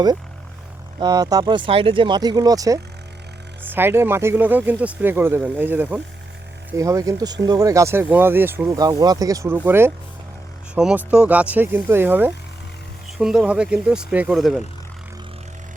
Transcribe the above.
হবে। তারপরে সাইডে যে মাটিগুলো আছে, সাইডের মাটিগুলোকেও কিন্তু স্প্রে করে দেবেন। এই যে দেখুন, এইভাবে কিন্তু সুন্দর করে গাছের গোড়া থেকে শুরু করে সমস্ত গাছে কিন্তু এইভাবে সুন্দরভাবে কিন্তু স্প্রে করে দেবেন।